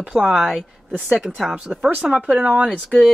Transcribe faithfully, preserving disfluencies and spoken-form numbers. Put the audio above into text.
Apply the second time. So the first time I put it on, it's good.